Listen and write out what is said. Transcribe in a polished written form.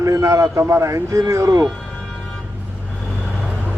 લેનારા તમારા એન્જિનિયરો.